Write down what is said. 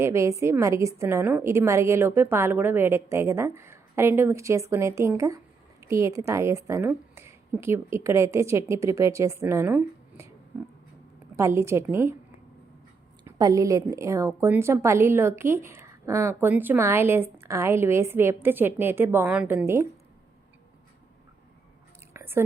వేసి మరిగిస్తున్నాను. ఇది మరిగేలోపే పాలు కూడా వేడెక్కుతాయి కదా, ఆ రెండు మిక్స్ చేసుకుని అయితే ఇంకా టీ అయితే తాగేస్తాను. ఇంక ఇక్కడైతే చట్నీ ప్రిపేర్ చేస్తున్నాను, పల్లీ చట్నీ. పల్లీలు కొంచెం పల్లీల్లోకి కొంచెం ఆయిల్ వేసి వేపితే చట్నీ అయితే బాగుంటుంది. సో.